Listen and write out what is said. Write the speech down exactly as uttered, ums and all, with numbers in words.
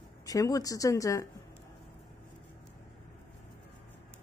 全部织正针。